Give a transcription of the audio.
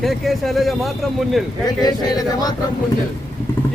K K Shailaja മാത്രം മുന്നിൽ. K K Shailaja മാത്രം മുന്നിൽ.